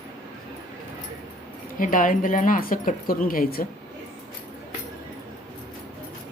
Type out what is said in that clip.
हे डाळिंबीला ना असं कट करून घ्यायचं.